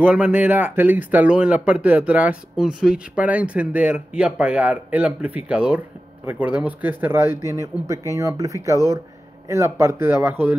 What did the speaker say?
Igual manera, se le instaló en la parte de atrás un switch para encender y apagar el amplificador. Recordemos que este radio tiene un pequeño amplificador en la parte de abajo del